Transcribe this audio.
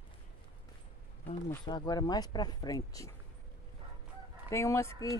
Vamos agora mais pra frente. Tem umas que